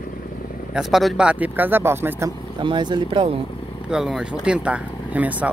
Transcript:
Essa parou de bater por causa da balsa, mas tá mais ali pra longe. Vou tentar arremessar.